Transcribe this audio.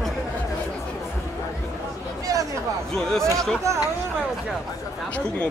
So, erster Stopp. Ich gucke mal.